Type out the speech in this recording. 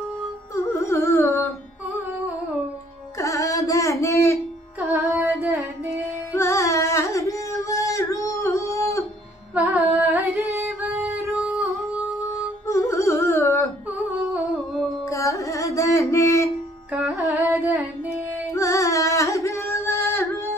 కాదనే కాదనే వారెవరు వారెవరు కాదనే కాదనే వారెవరు.